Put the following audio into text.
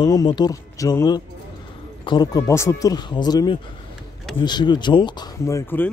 Жаңы мотор, жаңы коробка басылыптыр. Азыр эми эшиги жабык, мындай көрөйүн.